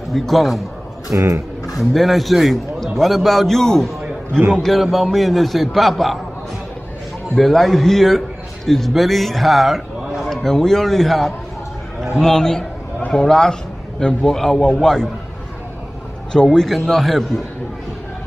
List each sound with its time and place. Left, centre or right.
0.1 s a man's voice: centre
1.1 s speech: right
1.8 s a man's voice: centre
7.3 s a man's voice: centre
16.3 s a man's voice: centre